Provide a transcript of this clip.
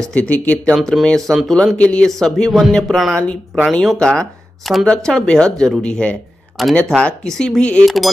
पारिस्थितिकी तंत्र में संतुलन के लिए सभी वन्य प्राणियों का संरक्षण बेहद जरूरी है, अन्यथा किसी भी एक।